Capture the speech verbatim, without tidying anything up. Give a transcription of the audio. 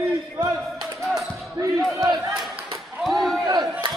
Defense! Defense! Defense!